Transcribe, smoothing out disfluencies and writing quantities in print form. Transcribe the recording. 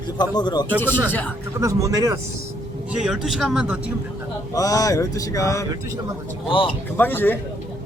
이제 밥 먹으러. 이제 시작. 더 끝나서 못 내렸어. 이제 12시간만 더 찍으면 된다. 와, 12시간. 12시간만 더 찍으면. 와. 금방이지.